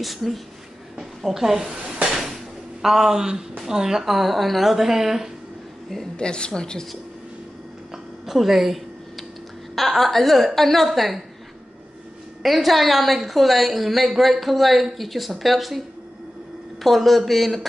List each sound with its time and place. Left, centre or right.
0.0 s a woman's voice: centre
2.0 s a sound: centre
2.8 s a woman's voice: centre
6.1 s speech: left
7.9 s a sound: centre
9.8 s a woman's voice: centre
12.4 s a woman's voice: centre
16.8 s a woman's voice: centre